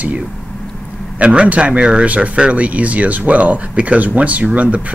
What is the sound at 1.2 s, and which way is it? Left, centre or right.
Speech, right.